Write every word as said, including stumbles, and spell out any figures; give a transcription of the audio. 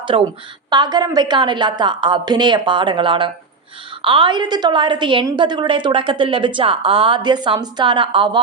പകരം വെക്കാനില്ലാത്ത അഭിനയ പാഠങ്ങളാണ്. ആയിരത്തി തൊള്ളായിരത്തി എൺപതുകളുടെ തുടക്കത്തിൽ ലഭിച്ച ആദ്യ സംസ്ഥാന അവാർഡ്.